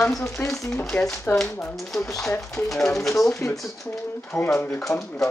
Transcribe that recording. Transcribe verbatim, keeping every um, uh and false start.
Waren so busy gestern, waren wir so beschäftigt, wir hatten Ja, mit- mit so viel zu tun. Hungern, wir konnten gar